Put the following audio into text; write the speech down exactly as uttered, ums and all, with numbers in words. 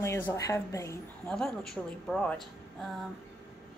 As I have been. Now that looks really bright. Um,